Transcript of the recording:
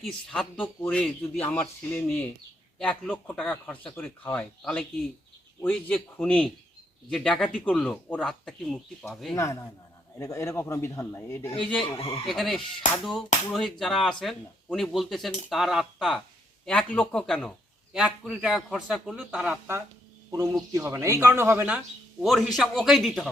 কি শ্রাদ্ধ করে যদি আমার ছেলে মেয়ে 1 লক্ষ টাকা খরচা করে খাওয়ায়, তাহলে কি ওই যে খুনি, যে ডাকাতি করলো, ওর আত্মা কি মুক্তি পাবে? না না না না, এটা কখনো বিধান নাই। এই যে এখানে সাধু পুরোহিত যারা আছেন, উনি বলতেছেন তার আত্মা 1 লক্ষ কেন, 1 কোটি টাকা খরচা করলেও তার আত্মা কোনো মুক্তি হবে না। এই কারণে হবে না, ওর হিসাব ওকেই দিতে হবে।